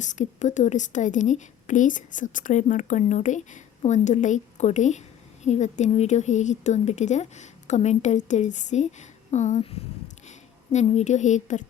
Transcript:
Skip ತೋರಿಸ್ತಾ ಇದ್ದೀನಿ. Please subscribe ಮಾಡ್ಕೊಂಡು ನೋಡಿ, ಒಂದು ಲೈಕ್ ಕೊಡಿ. ಇವತ್ತಿನ ವೀಡಿಯೋ ಹೇಗಿತ್ತು ಅಂದ್ಬಿಟ್ಟಿದೆ ಕಮೆಂಟಲ್ಲಿ ತಿಳಿಸಿ. ನನ್ನ ವೀಡಿಯೋ ಹೇಗೆ ಬರ್ತಾ.